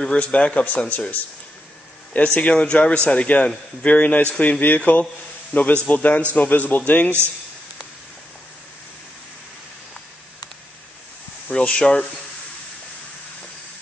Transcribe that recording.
Reverse backup sensors. As taken on the driver's side, again, very nice clean vehicle. No visible dents, no visible dings. Real sharp.